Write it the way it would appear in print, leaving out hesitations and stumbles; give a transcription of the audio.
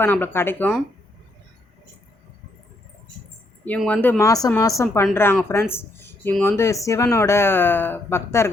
நம்மளுக்கு கிடைக்கும். இவங்க வந்து மாதம் மாதம் பண்ணுறாங்க ஃப்ரெண்ட்ஸ். இவங்க வந்து சிவனோட பக்தர்கள்.